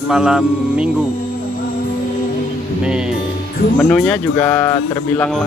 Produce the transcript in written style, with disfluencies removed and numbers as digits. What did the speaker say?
Malam Minggu. Nih, menunya juga terbilang.